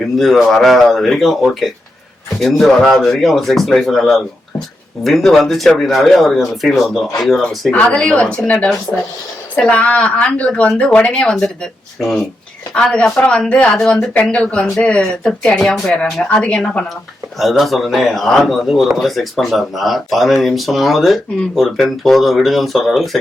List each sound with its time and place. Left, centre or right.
0.2 s a man's voice: centre
7.7 s a man's voice: centre
16.4 s speech: centre
17.3 s a man's voice: centre